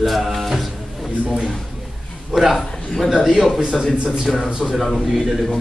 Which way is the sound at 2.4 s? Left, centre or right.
Centre.